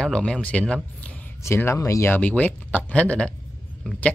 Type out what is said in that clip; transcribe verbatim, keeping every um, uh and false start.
Đồ mấy ông xịn lắm, xịn lắm, bây giờ bị quét tạch hết rồi đó. Chắc.